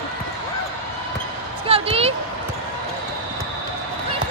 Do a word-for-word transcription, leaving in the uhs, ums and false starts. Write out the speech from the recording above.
Let's go, D.